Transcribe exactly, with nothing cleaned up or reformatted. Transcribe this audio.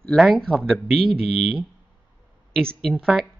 Length of the B D is in fact